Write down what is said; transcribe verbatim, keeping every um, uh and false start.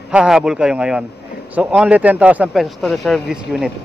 Hahabol kayo ngayon. So only ten thousand pesos to reserve this unit.